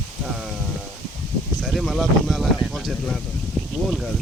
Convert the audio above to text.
సరే మళ్ళా దున్నాలా పూల చెట్లు నాటు భూమిని కాదు.